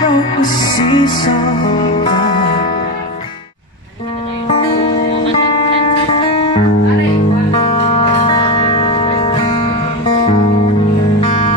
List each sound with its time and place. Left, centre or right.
0.0 s music: centre
6.1 s music: centre